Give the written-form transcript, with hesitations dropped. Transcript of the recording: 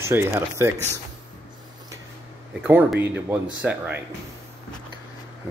Show you how to fix a corner bead that wasn't set right.